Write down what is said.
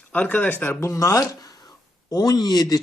Arkadaşlar bunlar 17.